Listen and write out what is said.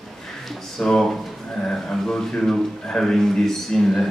So I'm going to having this in the